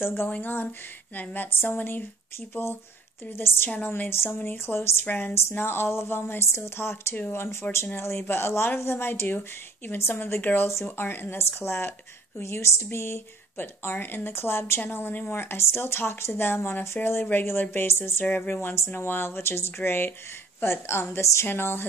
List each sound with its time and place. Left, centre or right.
0.0 s speech: left
0.3 s a woman's voice: left
1.8 s speech: left
3.3 s a woman's voice: left
5.0 s speech: left
5.6 s speech: left
7.2 s a woman's voice: left
7.7 s a woman's voice: left
10.7 s speech: left
11.0 s a woman's voice: left
18.2 s a woman's voice: left
21.2 s speech: left
21.5 s a woman's voice: left